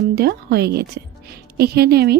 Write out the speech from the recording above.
দেওয়া হয়ে গেছে। এখানে আমি